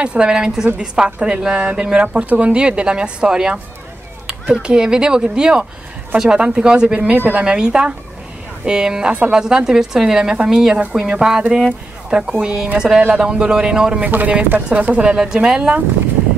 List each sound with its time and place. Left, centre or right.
0.0 s a woman's voice: centre
14.0 s speech: right